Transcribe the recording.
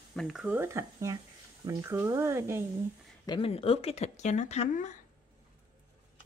Mình khứa thịt nha, mình khứa để mình ướp cái thịt cho nó thấm.